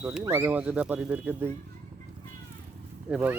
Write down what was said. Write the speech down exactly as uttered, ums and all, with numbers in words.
করি, মাঝে মাঝে ব্যাপারীদেরকে দিই এভাবে।